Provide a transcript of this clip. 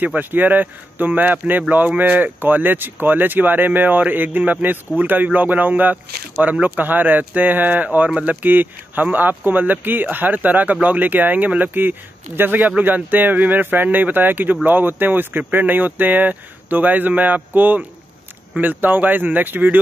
First year है। तो मैं अपने ब्लॉग में कॉलेज के बारे में और एक दिन मैं अपने स्कूल का भी ब्लॉग बनाऊंगा और हम लोग कहाँ रहते हैं और मतलब कि हम आपको मतलब कि हर तरह का ब्लॉग लेके आएंगे। मतलब कि जैसे कि आप लोग जानते हैं, अभी मेरे फ्रेंड ने भी बताया कि जो ब्लॉग होते हैं वो स्क्रिप्टेड नहीं होते हैं। तो गाइज़ मैं आपको मिलता हूँ guys next video.